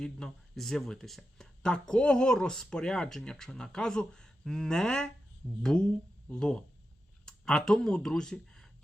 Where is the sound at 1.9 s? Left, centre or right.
Centre.